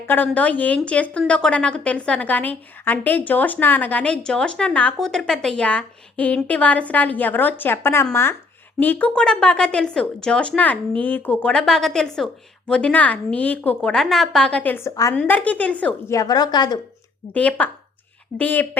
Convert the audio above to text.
ఎక్కడుందో ఏం చేస్తుందో కూడా నాకు తెలుసు అనగానే, అంటే జ్యోత్స్న అనగానే, జ్యోత్స్న నా కూతురు పెద్దయ్యా, ఈ ఇంటి వారసురాలు ఎవరో చెప్పనమ్మా, నీకు కూడా బాగా తెలుసు. జ్యోత్స్న నీకు కూడా బాగా తెలుసు, వదిన నీకు కూడా నా బాగా తెలుసు, అందరికీ తెలుసు, ఎవరో కాదు దీప. దీప.